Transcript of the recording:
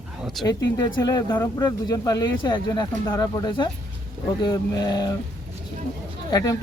আচ্ছা। এই তিনটে ছেলে ধরমপুরের, দুজন পালিয়ে গেছে, একজন এখন ধরা পড়েছে। ওকে অ্যাটেম্প।